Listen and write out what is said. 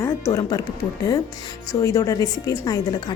துவரம் பருப்பு போட்டு. ஸோ இதோட ரெசிபீஸ் நான் இதில்.